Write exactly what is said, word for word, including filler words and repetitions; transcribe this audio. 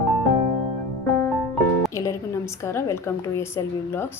ಎಲ್ಲರಿಗೂ ನಮಸ್ಕಾರ. Welcome to S L V vlogs.